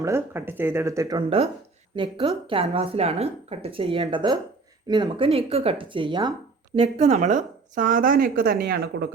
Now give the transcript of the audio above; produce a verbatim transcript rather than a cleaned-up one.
നമ്മൾ കട്ട് ചെയ്തെടുത്തിട്ടുണ്ട്. Neck ക്യാൻവാസിലാണ് cut ചെയ്യേണ്ടത്. ഇനി നമുക്ക് നെക്ക് കട്ട് ചെയ്യാം. നെക്ക് നമ്മൾ സാധാ നെക്ക് തന്നെയാണ് കൊടുക്കുന്നത്.